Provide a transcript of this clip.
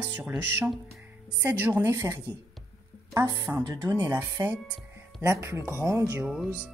Sur le champ cette journée fériée, afin de donner la fête la plus grandiose.